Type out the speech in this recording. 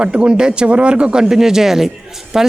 పట్టుకుంటే చివరి వరకు కంటిన్యూ చేయాలి.